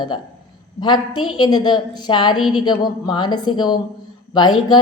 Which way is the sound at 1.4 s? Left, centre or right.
Centre.